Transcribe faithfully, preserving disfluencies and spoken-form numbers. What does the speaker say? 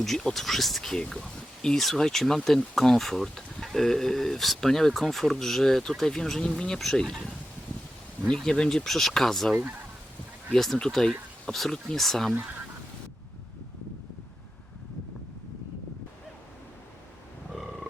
Ludzi, od wszystkiego. I słuchajcie, mam ten komfort, yy, wspaniały komfort, że tutaj wiem, że nikt mi nie przyjdzie. Nikt nie będzie przeszkadzał. Jestem tutaj absolutnie sam.